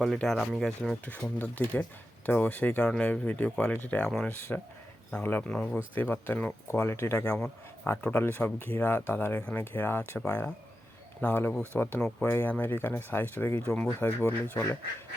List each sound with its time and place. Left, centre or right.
0.2 s speech: centre
0.8 s speech: centre; by 7.3 s left
7.3 s speech: centre
7.9 s speech: left